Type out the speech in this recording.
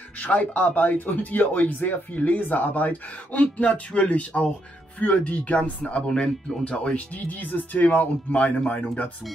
Schreibarbeit und ihr euch sehr viel Lesearbeit und natürlich auch für die ganzen Abonnenten unter euch, die dieses Thema und meine Meinung dazu